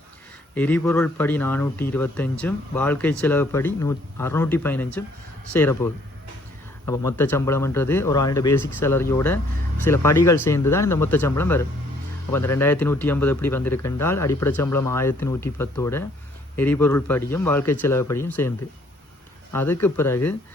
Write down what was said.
எரிபொருள் படி 425உம் வாழ்க்கை செலவு படி 615உம் சேரப்போகுது. அப்போ மொத்த சம்பளம்ன்றது ஒரு ஆளோட பேசிக் சேலரியோட சில படிகள் சேர்ந்து தான் இந்த மொத்த சம்பளம் வரும். அப்போ அந்த 2150 எப்படி வந்திருக்கின்றால் அடிப்படை சம்பளம் 1110ஓட எரிபொருள் படியும் வாழ்க்கை செலவு படியும் சேர்ந்து. அதுக்கு பிறகு